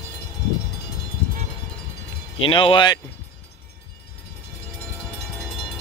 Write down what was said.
You know what?